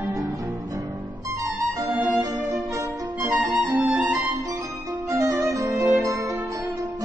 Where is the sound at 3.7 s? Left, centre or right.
Centre.